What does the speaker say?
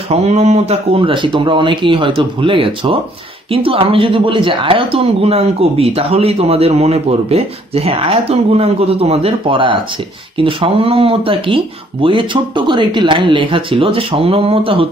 সংনম্যতা কোন রাশি তোমরা অনেকেই হয়তো ভুলে গেছো, কিন্তু আমি যদি বলি যে আয়তন গুণাঙ্ক বি, তাহলেই তোমাদের মনে পড়বে যে হ্যাঁ, আয়তন গুণাঙ্ক তো তোমাদের পড়া আছে, কিন্তু সংনম্যতা কি? বইয়ে ছোট্ট করে একটি লাইন লেখা ছিল যে সংনম্যতা।